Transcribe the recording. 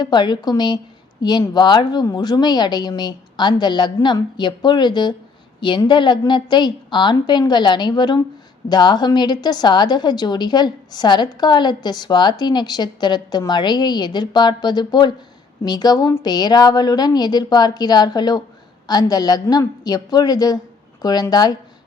பழுக்குமே, என் வாழ்வு முழுமை அடையுமே. அந்த லக்னம் எப்பொழுது? எந்த லக்னத்தை ஆண் பெண்கள் அனைவரும் தாகம் எடுத்த சாதக ஜோடிகள் சரத்காலத்து சுவாதி நட்சத்திரத்து மழையை எதிர்பார்ப்பது போல் மிகவும் பேராவலுடன் எதிர்பார்க்கிறார்களோ அந்த லக்னம் எப்பொழுது? குழந்தாய்!